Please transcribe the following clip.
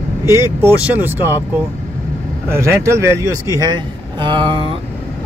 एक पोर्शन उसका आपको रेंटल वैल्यू उसकी है।